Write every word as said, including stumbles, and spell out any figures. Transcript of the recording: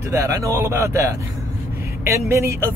To that. I know all about that. And many of